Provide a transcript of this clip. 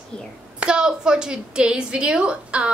Here. So for today's video,